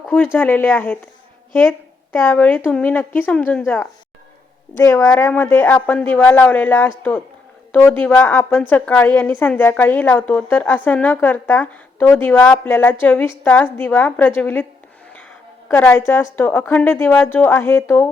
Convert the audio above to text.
खुश झालेले आहेत, हे त्यावेळी तुम्ही नक्की समजून जा. देवाऱ्यामध्ये आपण दिवा लावलेला असतो. तो दिवा आपण सकाळी आणि संध्याकाळी लावतो. तर असं न करता तो दिवा आपल्याला 24 तास दिवा प्रज्वलित करायचा असतो. अखंड दिवा जो आहे तो.